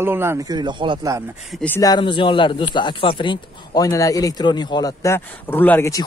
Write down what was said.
Salonlarni ko'ringlar, holatlarini. Eshiklarimiz yonlari, do'stlar, akvaprint, oynalar elektronniy holatda, rullarga.